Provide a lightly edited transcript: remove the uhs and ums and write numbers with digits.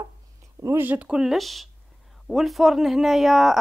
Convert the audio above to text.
نوجد كلش. والفرن هنايا.